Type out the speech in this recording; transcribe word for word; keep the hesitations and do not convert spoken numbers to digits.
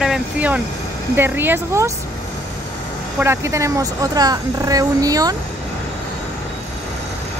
Prevención de riesgos. Por aquí tenemos otra reunión.